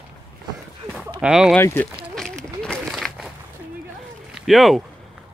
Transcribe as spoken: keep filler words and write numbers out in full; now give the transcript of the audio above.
I don't like it. I don't like it either. Oh my god. Yo.